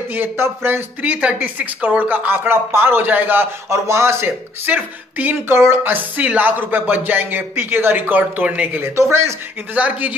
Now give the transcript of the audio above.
है तब फ्रेंड्स 336 करोड़ का आंकड़ा पार हो जाएगा और वहां से सिर्फ 3 करोड़ 80 लाख रुपए बच जाएंगे पीके का रिकॉर्ड तोड़ने के लिए। तो फ्रेंड्स इंतजार कीजिए।